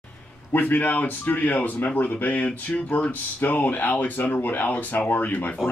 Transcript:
With me now in studio is a member of the band Two Bird Stone, Alex Underwood. Alex, how are you, my friend?